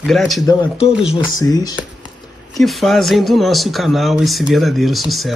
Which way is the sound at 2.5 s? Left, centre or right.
Centre.